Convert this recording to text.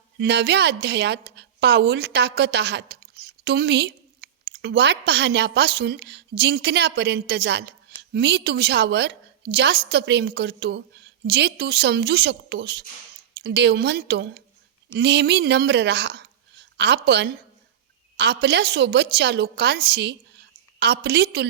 नव्या अध्यायात पाऊल टाकत आहात. तुम्ही वाट पाहण्यापासून जिंकण्यापर्यंत जाल. मी तुझ्यावर जास्त प्रेम करतो जे तू समजू शकतोस. देव म्हणतो, नेहमी नम्र राहा. आपण आपल्यासोबतच्या लोकांशी आपली तुलना.